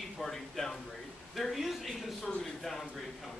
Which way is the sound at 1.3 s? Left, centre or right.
Centre.